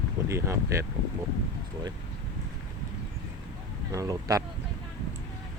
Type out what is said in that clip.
อดี้58หมดสวย โลตัส